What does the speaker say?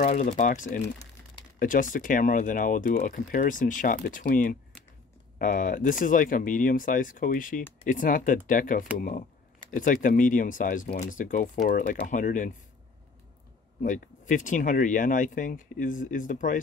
Out of the box and adjust the camera, then I will do a comparison shot between this is like a medium-sized Koishi. It's not the Deca Fumo. It's like the medium-sized ones that go for like 100 and like 1500 yen, I think is the price.